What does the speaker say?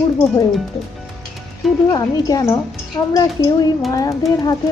অপূর্ব হয়ে উঠত। শুধু আমি কেন, আমরা কেউই মায়েদের হাতের।